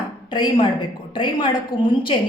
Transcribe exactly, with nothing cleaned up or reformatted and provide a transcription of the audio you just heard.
Try ಮಾಡಬೇಕು. Try ಮಾಡೋಕ್ಕೂ ಮುಂಚೆ.